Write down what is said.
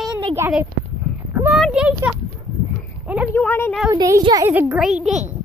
In together. Come on, Deja. And if you want to know, Deja is a Great Dane.